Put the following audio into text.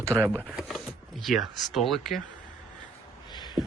Потреби. Є столики.